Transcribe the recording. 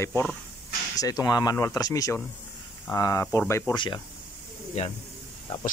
Isa itong manual transmission, 4x4 siya. Yan. Tapos